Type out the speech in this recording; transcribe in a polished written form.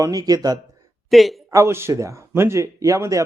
Tonic येतात ते अवश्य द्या. म्हणजे यामध्ये.